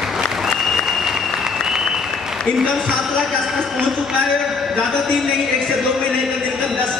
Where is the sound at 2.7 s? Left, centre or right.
Centre.